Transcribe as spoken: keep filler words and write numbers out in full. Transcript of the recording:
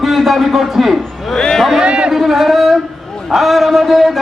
দাবি করছি। সম্মানিত দিনী ভাইরা, আর আমাদের।